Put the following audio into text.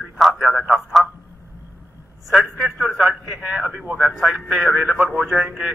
भी था, ज़्यादा टफ था। सर्टिफिकेट जो रिजल्ट के हैं, अभी वो वेबसाइट पे अवेलेबल हो जाएंगे।